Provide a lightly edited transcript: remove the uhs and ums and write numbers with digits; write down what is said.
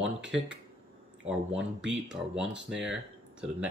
One kick or one beat or one snare to the next.